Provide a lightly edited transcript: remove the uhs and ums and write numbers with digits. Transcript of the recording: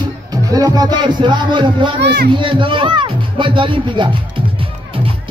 De los 14, vamos los que van recibiendo vuelta olímpica.